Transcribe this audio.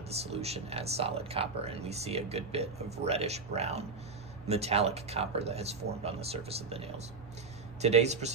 The solution as solid copper, and we see a good bit of reddish brown metallic copper that has formed on the surface of the nails. Today's procedure.